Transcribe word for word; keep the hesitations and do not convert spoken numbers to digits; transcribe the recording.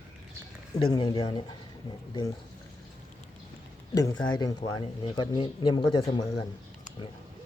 ดึงอย่างเดียวเนี่ยเนี่ยดึง ดึงซ้ายดึงขวาเนี่ยนี่ก็นี่นี่มันก็จะเสมอกันเนี่ย